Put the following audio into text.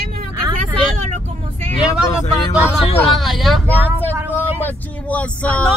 Aunque sea asado, como sea. Llevamos para toda la plaga ya. No se coma chivo asado.